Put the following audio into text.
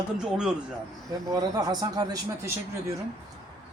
Yardımcı oluyoruz yani. Ben bu arada Hasan kardeşime teşekkür ediyorum.